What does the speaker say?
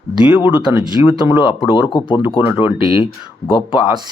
దేవుడు తన జీవితంలో అప్పటి వరకు పొందుకున్నటువంటి గొప్ప.